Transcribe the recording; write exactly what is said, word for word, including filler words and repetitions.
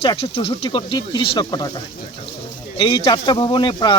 একশো চৌষট্টি কোটি তিরিশ লক্ষ টাকা। এই চারটা ভবনে প্রায়।